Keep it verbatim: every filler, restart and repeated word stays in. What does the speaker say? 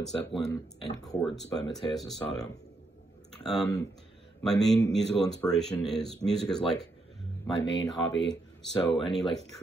Zeppelin, and Chords by Mateus Asato. Um, my main musical inspiration is music is like my main hobby, so any like